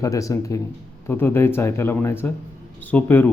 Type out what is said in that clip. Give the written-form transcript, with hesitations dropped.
एखाद्या संख्येने, तो तो द्यायचा आहे, त्याला म्हणायचं सोपे रूप.